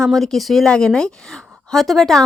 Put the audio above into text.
আহামরি কিছুই লাগে নাই। হয়তো এটা।